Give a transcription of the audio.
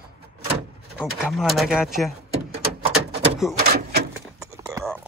Oh, come on, I got you. Good girl.